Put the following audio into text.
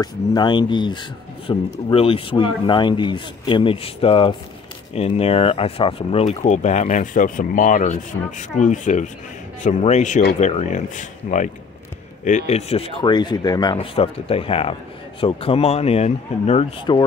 90s, some really sweet 90s image stuff in there. I saw some really cool Batman stuff, some moderns, some exclusives, some ratio variants. Like, it's just crazy the amount of stuff that they have. So come on in, Nerdstore